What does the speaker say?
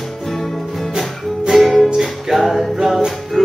ที่กายรับ